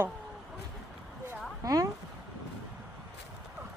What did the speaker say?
응?